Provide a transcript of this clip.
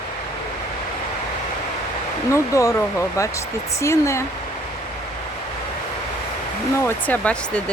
Ну, дорого, бачите, ціни. Ну, оця, бачите,